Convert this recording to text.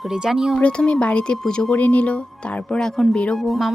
করে জানিও। প্রথমে বাড়িতে পুজো করে নিল, তারপর এখন বেরোবো। মামা।